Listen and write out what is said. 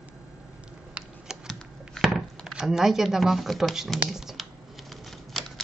Одна Е-добавка точно есть.